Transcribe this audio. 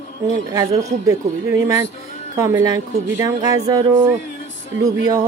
این غذا رو خوب بکوبید. ببینید من کاملا کوبیدم غذا رو. لوبیاها.